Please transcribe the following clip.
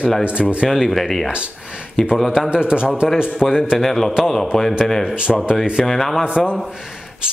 La distribución en librerías. Y por lo tanto estos autores pueden tenerlo todo, pueden tener su autoedición en Amazon,